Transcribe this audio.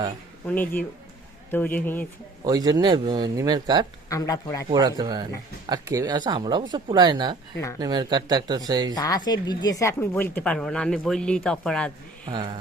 উনি যে তৈরি হয়েছে। ওই জন্যে নিমের কাঠ আমরা পোড়াতে পোড়াতে পারে না। আর কে আচ্ছা, আমরা অবশ্য পোড়াই না। না। নিমের কাঠটা একটা সেই তা সে বিদেশে এখন বলতে পারবো না, আমি বললেই তো অপরাধ। হ্যাঁ।